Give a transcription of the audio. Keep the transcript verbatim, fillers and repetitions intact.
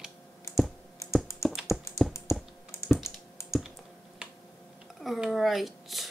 Right.